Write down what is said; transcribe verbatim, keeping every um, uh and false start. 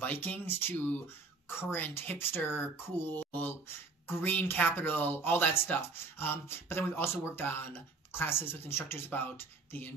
Vikings to current hipster, cool, green capital, all that stuff. Um, but then we've also worked on classes with instructors about the